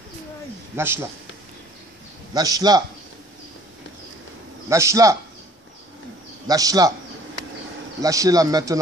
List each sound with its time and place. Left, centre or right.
0.7 s speech: centre
2.3 s speech: centre
4.6 s speech: centre
6.4 s speech: centre
8.0 s speech: centre